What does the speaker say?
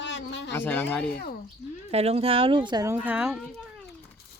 เอาใส่รองเท้าดิ ใส่รองเท้าลูกใส่รองเท้า